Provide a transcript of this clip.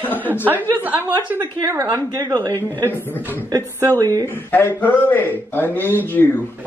I'm watching the camera. I'm giggling. It's silly. Hey, Poobie, I need you.